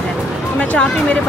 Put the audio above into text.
है। तो मैं चाहती हूँ मेरे।